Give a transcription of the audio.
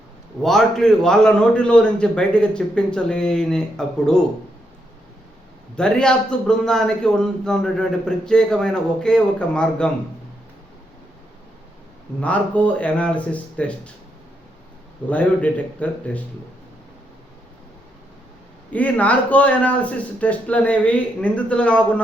వాళ్ళ నోటిలో నుంచి బయటకు చెప్పించలేని అప్పుడు దర్యాప్తు బృందానికి ఉంటున్నటువంటి ప్రత్యేకమైన ఒకే ఒక మార్గం narco analysis test, lie detector టెస్టులు. ఈ నార్కో ఎనాలిసిస్ టెస్టులు అనేవి నిందితులు కాకుండా.